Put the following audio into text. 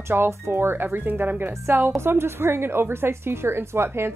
All for everything that I'm gonna sell. Also, I'm just wearing an oversized t-shirt and sweatpants.